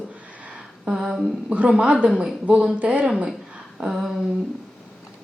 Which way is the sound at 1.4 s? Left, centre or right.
Right.